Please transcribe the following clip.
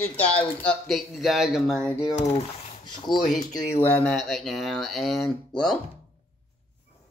Just thought I would update you guys on my little school history where I'm at right now, and well,